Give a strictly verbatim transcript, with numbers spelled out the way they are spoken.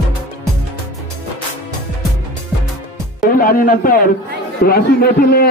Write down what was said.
आणि नंतर वाशिम येथील.